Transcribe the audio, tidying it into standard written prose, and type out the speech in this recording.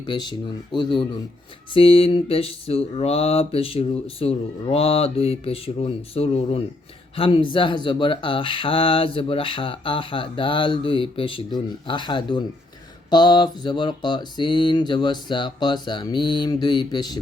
পেশ নুন, উযুনুন। সিন পেশ সু, র পেশ রু, সুরু, র দুই পেশ রুন, সুরুরুন। হামজাহ জবর আ, হা জবর হা, আহা, দাল দুই পেশ দুন, আহাদুন। কফ জবর ক, সিন জবর সা, কসা, মিম দুই পেশ।